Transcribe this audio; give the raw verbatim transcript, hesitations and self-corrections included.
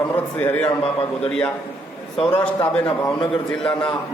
સમરથ શ્રી હરિરામ બાપા ગોદડિયા, સૌરાષ્ટ્ર તાબેના ભાવનગર જિલ્લાના.